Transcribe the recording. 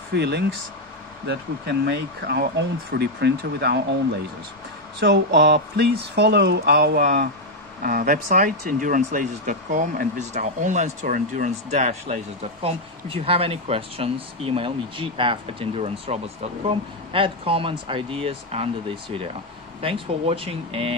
Feelings that we can make our own 3D printer with our own lasers. So please follow our website endurancelasers.com and visit our online store endurance-lasers.com. If you have any questions, email me gf@endurancerobots.com. Add comments, ideas under this video. Thanks for watching, and